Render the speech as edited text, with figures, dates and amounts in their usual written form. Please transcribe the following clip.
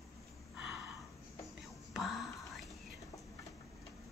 Meu pai.